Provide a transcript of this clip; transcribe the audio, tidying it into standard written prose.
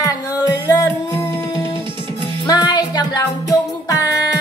Người lính mãi trong lòng chúng ta.